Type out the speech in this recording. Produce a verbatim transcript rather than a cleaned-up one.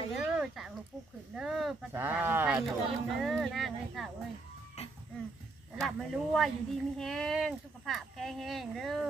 เด้อสร้างลูกปุ๊กขึ้นเด้อปฏิบัติไปเด้อนางเลยค่ะเว้ย อืมหลับไม่รู้ว่าอยู่ดีมีแห้งสุขภาพแข็งแห้งเด้อ